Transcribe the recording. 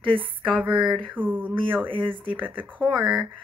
discovered who Leo is deep at the core.